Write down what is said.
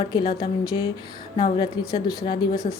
केला होता, म्हणजे नवरात्रीचा दुसरा दिवस.